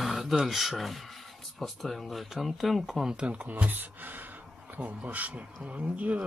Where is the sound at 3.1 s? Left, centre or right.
Right.